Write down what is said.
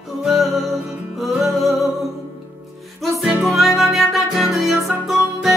Oh, oh, oh. Você com raiva me atacando e eu só com um